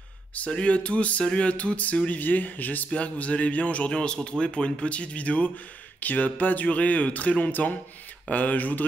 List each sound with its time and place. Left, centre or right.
0.5 s speech: left
3.0 s speech: left
3.9 s speech: left